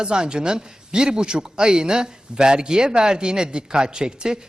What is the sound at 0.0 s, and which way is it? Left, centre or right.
A man's voice, right.